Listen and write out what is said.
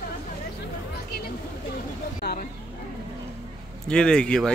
ये देखिए भाई।